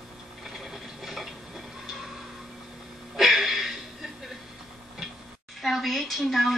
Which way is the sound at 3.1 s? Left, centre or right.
Centre.